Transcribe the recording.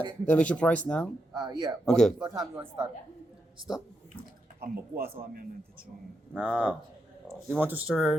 Then we should price now. Yeah. Okay. What time you want to start? Stop. 밥 먹고 와서 하면은 대충. No. You want to start?